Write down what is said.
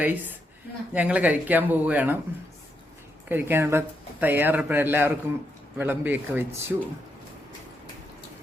Guys, ഞങ്ങൾ കഴിക്കാൻ പോവുകയാണ്. കഴിക്കാനുള്ള തയ്യാറെടുപ്പ് എല്ലാവർക്കും വിളമ്പിയൊക്കെ വെച്ചു.